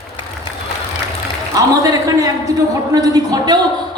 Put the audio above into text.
আমাদের এখানে এক দুটো ঘটনা যদি ঘটেও।